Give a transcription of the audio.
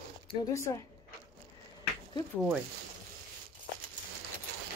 Go this way. Good boy.